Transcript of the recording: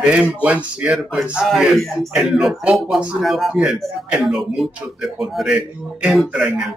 Ven, buen siervo y fiel, en lo poco has sido fiel, en lo mucho te pondré. Entra en el